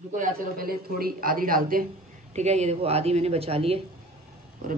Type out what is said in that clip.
रुको यार, चलो पहले थोड़ी आधी डालते हैं, ठीक है। ये देखो आधी मैंने बचा ली है और।